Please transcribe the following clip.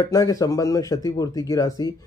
घटना के संबंध में क्षतिपूर्ति की राशि।